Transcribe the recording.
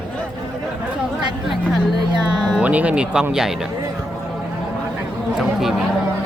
ชมการแข่งขันเรือยาว โอ้โหนี่ก็มีกล้องใหญ่ด้วย ช่องทีวี